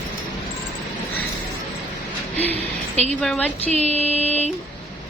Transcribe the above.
Thank you for watching.